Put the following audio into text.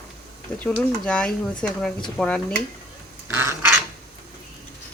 তো চলুন, যাই হয়েছে এখন আর কিছু করার নেই।